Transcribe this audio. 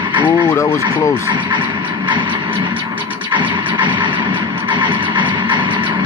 Oh, that was close.